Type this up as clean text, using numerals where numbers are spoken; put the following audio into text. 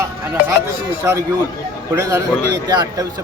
आणि हाच एक विचार घेऊन पुढे जाण्यासाठी येत्या 28.